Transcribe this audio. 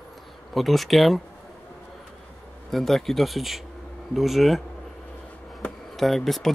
Pod łóżkiem. Ten taki dosyć duży. Tak jakby spod.